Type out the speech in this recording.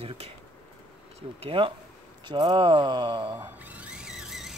이렇게 찍을게요. 자.